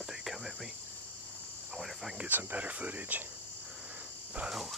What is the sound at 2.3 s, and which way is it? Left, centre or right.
Speech, right.